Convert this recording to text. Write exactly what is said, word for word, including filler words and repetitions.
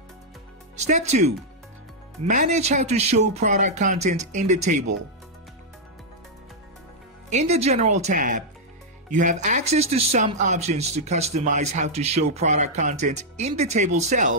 Step two. Manage how to show product content in the table. In the General tab, you have access to some options to customize how to show product content in the table cell.